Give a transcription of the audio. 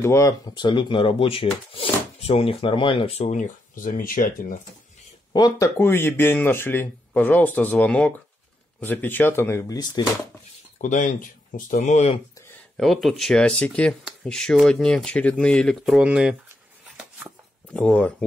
Два абсолютно рабочие. Все у них нормально, все у них замечательно. Вот такую ебень нашли. Пожалуйста, звонок. Запечатанный в блистере. Куда-нибудь установим. И вот тут часики. Еще одни очередные электронные. Вот.